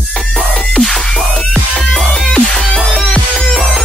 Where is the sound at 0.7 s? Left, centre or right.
Left.